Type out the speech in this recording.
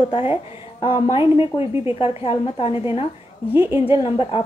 होता है। माइंड में कोई भी बेकार ख्याल मत आने देना। ये एंजल नंबर आप।